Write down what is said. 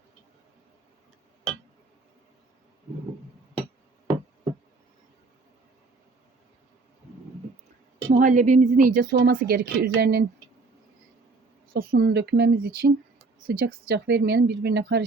Muhallebimizin iyice soğuması gerekiyor. Üzerinin sosunu dökmemiz için sıcak sıcak vermeyelim, birbirine karışsın.